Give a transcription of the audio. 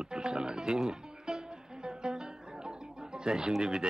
Tuttu sana, değil mi? Sen şimdi bir de